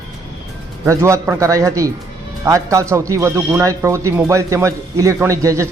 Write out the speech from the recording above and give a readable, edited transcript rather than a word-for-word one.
રજૂઆત પણ કરાઈ હતી. આજકાલ સૌથી વધુ ગુનાહિત પ્રવૃત્તિ મોબાઈલ તેમજ ઇલેક્ટ્રોનિક ગેજેટ્સ.